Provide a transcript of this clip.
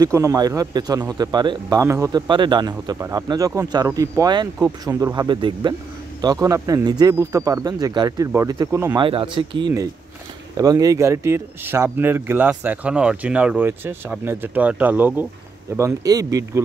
কোনো মাইর হয় পেছনে হতে পারে, বামে হতে পারে, ডানে হতে পারে। আপনি যখন চারোটি পয়েন্ট খুব সুন্দরভাবে দেখবেন তখন আপনি নিজেই বুঝতে পারবেন যে গাড়িটির বডিতে কোনো মাইর আছে কি নেই। এবং এই গাড়িটির সামনের গ্লাস এখনও অরিজিনাল রয়েছে, সামনের যে টয়োটা লোগো এবং এই বিটগুলো।